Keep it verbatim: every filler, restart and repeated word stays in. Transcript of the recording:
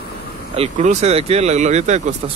Al cruce de aquí de la glorieta de Costa.